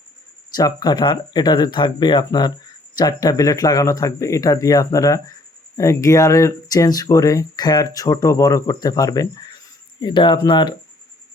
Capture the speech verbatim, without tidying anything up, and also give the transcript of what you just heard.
চাপ কাটার, এটাতে থাকবে আপনার চারটা ব্লেড লাগানো থাকবে। এটা দিয়ে আপনারা গিয়ারের চেঞ্জ করে খ্যার ছোট বড় করতে পারবেন। এটা আপনার।